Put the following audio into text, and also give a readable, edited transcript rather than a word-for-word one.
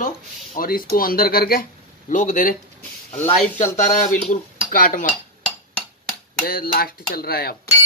और इसको अंदर करके लोग दे रहे, लाइव चलता रहा, बिल्कुल काट मत। ये लास्ट चल रहा है अब।